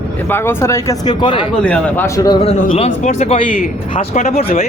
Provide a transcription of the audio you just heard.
এ পাগল ছাড়া এই কাজ কেউ করে? পাগলই হালা, 500 টাকা করে লঞ্চ পড়ছে কই? হাঁস কয়টা পড়ছে ভাই?